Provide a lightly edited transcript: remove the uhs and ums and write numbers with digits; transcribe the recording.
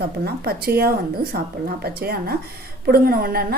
சாப்பிட்லாம், பச்சையாக வந்து சாப்பிட்லாம். பச்சையானா பிடுங்கின உடனேன்னா.